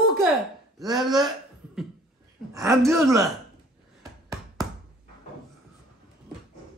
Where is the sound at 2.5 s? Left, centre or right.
Centre.